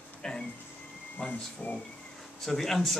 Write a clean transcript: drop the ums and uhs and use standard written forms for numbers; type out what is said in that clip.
n minus 4. So the answer